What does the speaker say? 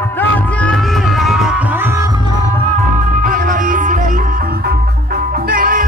Nu jadi.